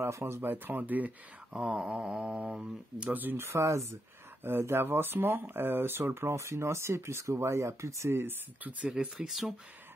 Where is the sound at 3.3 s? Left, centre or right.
Right.